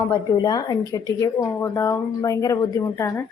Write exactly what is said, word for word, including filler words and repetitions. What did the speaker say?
പറ്റില്ല, എനിക്ക് ഒറ്റയ്ക്ക് കൊണ്ടുപോകാൻ ഭയങ്കര ബുദ്ധിമുട്ടാണ്.